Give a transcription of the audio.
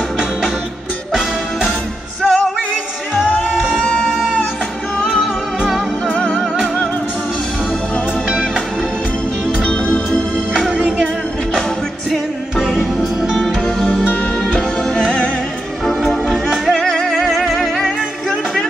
So we just go on hurting and pretending and convincing.